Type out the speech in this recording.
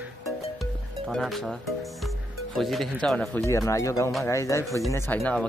तनाव छ। फुजी देखिन्छ भनेर फुजी हेर्न आयो गाउँमा गाइज है, फुजी नै छैन अब।